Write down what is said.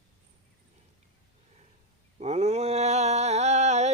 Manum.